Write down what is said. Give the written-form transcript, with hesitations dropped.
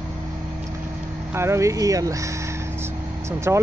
Här har vi elcentralen.